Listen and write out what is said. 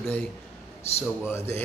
So they